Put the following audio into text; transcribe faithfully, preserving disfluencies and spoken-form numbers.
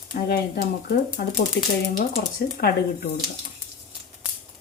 അത് കഴിഞ്ഞിട്ട് നമുക്ക് അത് പൊട്ടിക്കഴിയുമ്പോൾ കുറച്ച് കടുക് ഇട്ട് കൊടുക്കാം.